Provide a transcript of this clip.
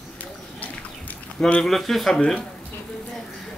তোমার এগুলো কি খাবে?